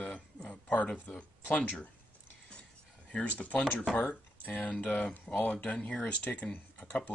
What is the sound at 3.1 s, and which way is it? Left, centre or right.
Speech, left.